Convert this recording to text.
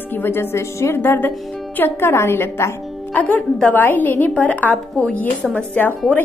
इसकी वजह से सिर दर्द, चक्कर आने लगता है। अगर दवाई लेने पर आपको ये समस्या हो रही।